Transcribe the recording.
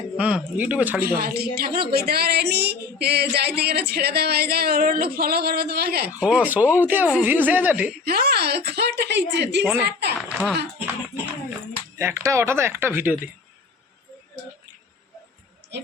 ইউটিউবে ছাড়ি দাও। ঠিকঠাক করে কইতে পারেনি, যাইতে গেলে ছেড়ে দেওয়া যায়, ওর লোক ফলো করবে তোমাকে। ও সৌতে ভিউজ হয়ে যাচ্ছে। হ্যাঁ, কটাইছে? 3 অনেক। 7টা। হ্যাঁ, একটা ওটা তো একটা ভিডিও দে।